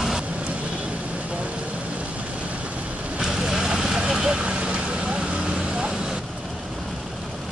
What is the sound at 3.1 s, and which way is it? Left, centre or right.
Vehicle, centre.